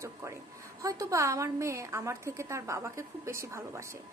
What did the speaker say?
করে। হয়তোবা আমার মেয়ে আমার থেকে তার বাবাকে খুব বেশি ভালোবাসে।